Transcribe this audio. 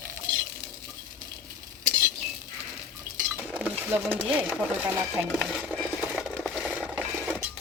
Bit লবণ দিয়ে পটলটা মাখাই নিব।